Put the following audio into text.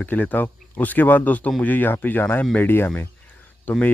के लेता हूँ। उसके बाद दोस्तों मुझे यहाँ पे जाना है मीडिया में, तो मैं।